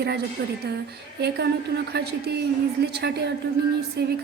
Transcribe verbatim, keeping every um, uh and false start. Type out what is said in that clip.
राजा त्वरित. एका नूतन खाचिती निजली छाटी आटुनी सेविका.